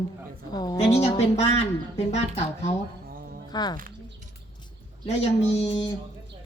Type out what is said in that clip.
อ๋อ แต่นี้ยังเป็นบ้านเก่าเขา ค่ะ และยังมี